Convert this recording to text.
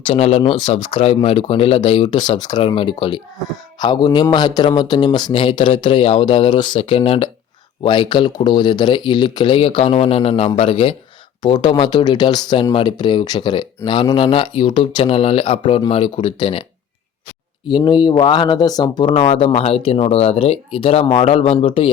ಚಾನಲನ್ನು ಸಬ್ಸ್ಕ್ರೈಬ್ ಮಾಡಿಕೊಂಡಿಲ್ಲ, ದಯವಿಟ್ಟು ಸಬ್ಸ್ಕ್ರೈಬ್ ಮಾಡಿಕೊಳ್ಳಿ. ಹಾಗೂ ನಿಮ್ಮ ಹತ್ತಿರ ಮತ್ತು ನಿಮ್ಮ ಸ್ನೇಹಿತರ ಹತ್ತಿರ ಯಾವುದಾದರೂ second hand vehicle ಕೊಡುವುದಿದ್ದರೆ ಇಲ್ಲಿ ಕೆಳಗೆ ಕಾಣುವ ನನ್ನ ನಂಬರ್ಗೆ ಫೋಟೋ ಮತ್ತು ಡೀಟೇಲ್ಸ್ ಸೆಂಡ್ ಮಾಡಿ. ಪ್ರಿಯ ವೀಕ್ಷಕರೇ, ನಾನು ನನ್ನ ಯೂಟ್ಯೂಬ್ ಚಾನಲ್ನಲ್ಲಿ ಅಪ್ಲೋಡ್ ಮಾಡಿ ಕೊಡುತ್ತೇನೆ. ಇನ್ನು ಈ ವಾಹನದ ಸಂಪೂರ್ಣವಾದ ಮಾಹಿತಿ ನೋಡೋದಾದರೆ, ಇದರ ಮಾಡೆಲ್ ಬಂದ್ಬಿಟ್ಟು.